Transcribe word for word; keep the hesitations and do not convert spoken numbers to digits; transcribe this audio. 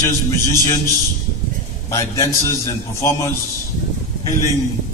Musicians, by dancers and performers hailing.